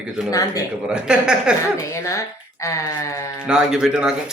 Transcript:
சொன்னதை கேட்க போறேன். ஏன்னா நான் இங்கே போயிட்டு.